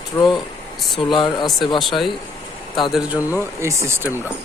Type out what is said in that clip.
Solar আছে বাসায়, তাদের জন্য এই সিস্টেমটা।